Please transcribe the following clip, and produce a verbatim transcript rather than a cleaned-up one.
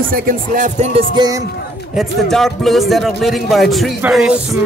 Seconds left in this game. It's the Dark Blues that are leading by three Very goals.